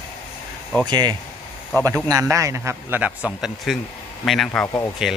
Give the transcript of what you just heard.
โอเค ก็บรรทุกงานได้นะครับ ระดับ2 ตันครึ่ง ไม่นั่งเพลาก็โอเค